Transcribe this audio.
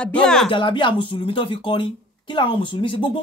Tó wọ jàlábíà mùsùlùmí tó fi kọrin. Kí làwọn mùsùlùmí ṣe? Gbogbo.